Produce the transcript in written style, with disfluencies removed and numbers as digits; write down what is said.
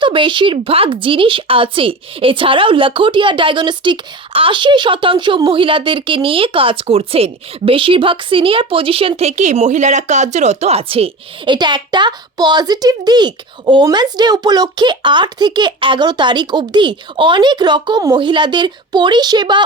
বেশিরভাগ জিনিস আছে। এছাড়াও লাখোটিয়া ডায়াগনস্টিক 80% মহিলাদেরকে নিয়ে কাজ করছেন। বেশিরভাগ সিনিয়র পজিশন থেকে মহিলারা কার্যরত আছে। এটা একটা পজিটিভ দিক। ওমেন্স ডে উপলক্ষে 8 থেকে 11 তারিখ অবধি অনেক রকম মহিলাদের পরিষেবা।